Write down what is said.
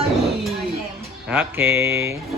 Okay.